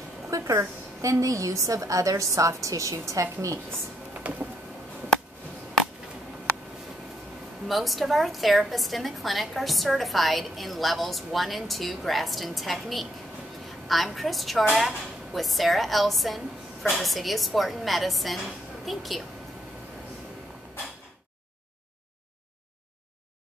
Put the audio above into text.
Quicker than the use of other soft tissue techniques. Most of our therapists in the clinic are certified in levels 1 and 2 Graston Technique. I'm Chris Chorak with Sarah Elson from Presidio Sport and Medicine. Thank you.